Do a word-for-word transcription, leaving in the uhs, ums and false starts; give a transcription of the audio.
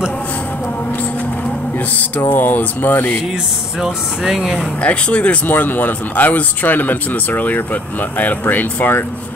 You just stole all his money. She's still singing. Actually, there's more than one of them. I was trying to mention this earlier, but my, I had a brain fart.